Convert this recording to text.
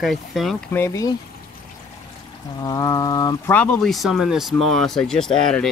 I think, maybe. Probably some in this moss. I just added it.